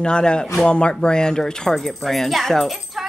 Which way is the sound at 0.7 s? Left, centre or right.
Left.